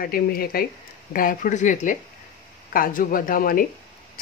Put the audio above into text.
मी हे काही ड्रायफ्रूट्स घेतले, काजू, बदाम आणि.